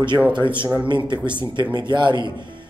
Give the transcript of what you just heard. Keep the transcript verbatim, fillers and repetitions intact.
Svolgevano tradizionalmente questi intermediari.